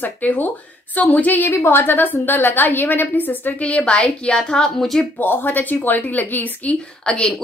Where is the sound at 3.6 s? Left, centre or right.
Left.